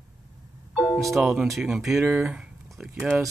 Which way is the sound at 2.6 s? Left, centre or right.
Centre.